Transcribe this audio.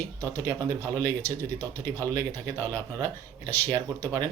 তথ্যটি আপনাদের ভালো লেগেছে। যদি তথ্যটি ভালো লেগে থাকে তাহলে আপনারা এটা শেয়ার করতে পারেন।